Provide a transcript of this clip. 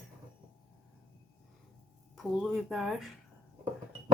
Pul biber.